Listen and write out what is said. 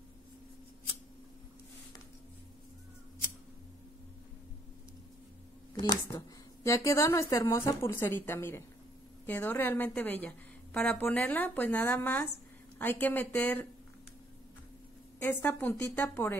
Listo. Ya quedó nuestra hermosa pulserita, miren. Quedó realmente bella. Para ponerla, pues nada más hay que meter esta puntita por